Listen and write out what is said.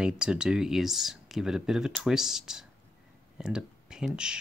Need to do is give it a bit of a twist and a pinch.